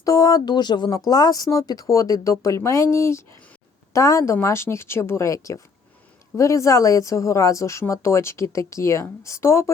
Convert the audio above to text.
Дуже воно класно підходить до пельменей та домашніх чебуреків. Вирізала я цього разу шматочки такі.